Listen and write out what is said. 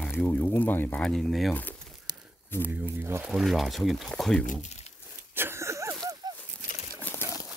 요 근방에 많이 있네요. 여기가 얼라, 저긴 더 커요.